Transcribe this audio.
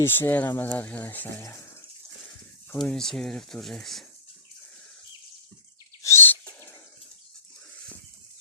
İşe yaramaz arkadaşlar ya. Koyunu çevirip duracaksın. Şşt.